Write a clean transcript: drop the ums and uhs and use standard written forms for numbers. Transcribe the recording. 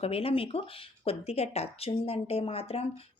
ఒకవేళ మీకు కొద్దిగా టచ్ ఉందంటే మాత్రం.